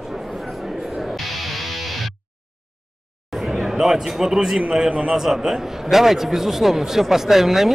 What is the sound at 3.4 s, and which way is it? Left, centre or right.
A man's voice, centre.